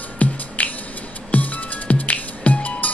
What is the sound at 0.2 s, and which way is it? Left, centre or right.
Music, left.